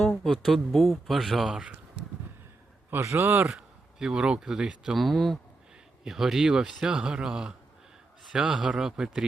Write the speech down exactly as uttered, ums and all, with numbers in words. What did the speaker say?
Отут був пожар. Пожар півроку десь тому, і горіла вся гора, вся гора Петрі.